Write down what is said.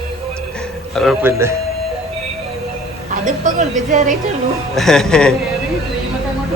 അത് കുഴപ്പമില്ല. അതിപ്പോ കുളിപ്പിച്ച് കയറിയിട്ടുള്ളൂ.